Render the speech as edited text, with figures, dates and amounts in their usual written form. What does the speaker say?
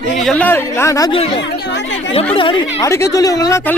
நீங்க எல்லாரும் நான் சொல்லிருக்கேன், எப்படி அடிக்க சொல்லி உங்களெல்லாம் தள்ளி.